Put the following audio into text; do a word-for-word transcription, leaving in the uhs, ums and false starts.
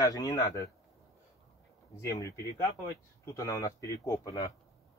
Даже не надо землю перекапывать. Тут она у нас перекопана.